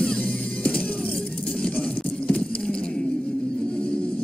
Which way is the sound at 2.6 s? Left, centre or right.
Centre.